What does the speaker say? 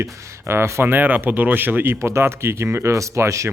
фанера, подорожчали і податки, які ми сплачуємо.